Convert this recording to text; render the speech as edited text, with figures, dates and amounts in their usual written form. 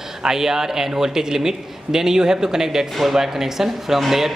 IR and voltage limit, then you have to connect that 4 wire connection from there.